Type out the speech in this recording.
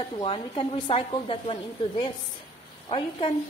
That one, we can recycle that one into this. Or you can